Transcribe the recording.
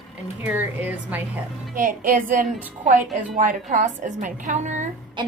And here is my hip. It isn't quite as wide across as my counter. And